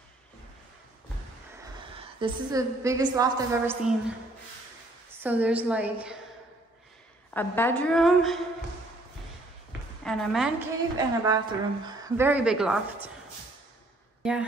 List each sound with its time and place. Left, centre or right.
1.6 s a woman's voice: centre
5.1 s speech: centre
7.3 s speech: centre
10.0 s speech: centre
11.2 s speech: centre
14.2 s speech: centre